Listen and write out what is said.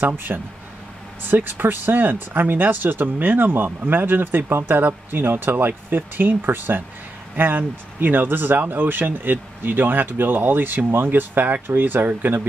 Consumption. 6%. I mean, that's just a minimum. Imagine if they bumped that up, you know, to like 15%. And, you know, this is out in the ocean. You don't have to build all these humongous factories that are going to be